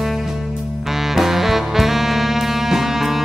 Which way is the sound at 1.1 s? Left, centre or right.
Centre.